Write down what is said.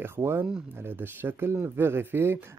اخوان على هذا الشكل، vérifier.